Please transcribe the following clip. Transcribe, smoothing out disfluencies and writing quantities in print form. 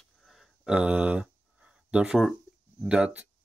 Therefore, that